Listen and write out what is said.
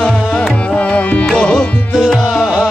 दोहक।